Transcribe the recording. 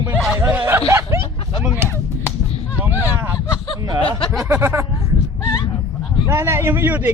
เป็นใครเฮ้ย แล้วมึงเนี่ย มองหน้าครับมึงเหรอ แน่ๆยังไม่หยุดอีก